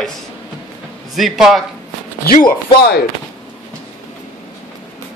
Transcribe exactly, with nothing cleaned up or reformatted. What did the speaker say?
Z-Pac, you are fired!